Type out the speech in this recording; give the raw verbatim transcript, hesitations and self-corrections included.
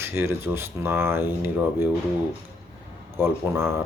জ্যোৎস্নায় নীরবে উড়ুক কল্পনার।